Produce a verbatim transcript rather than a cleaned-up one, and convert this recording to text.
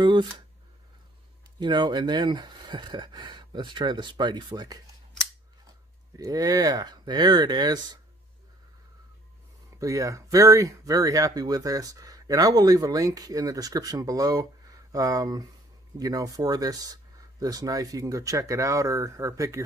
You know, and then let's try the Spidey flick. Yeah, there it is. But yeah, very, very happy with this. And I will leave a link in the description below, um, you know, for this, this knife. You can go check it out or, or pick your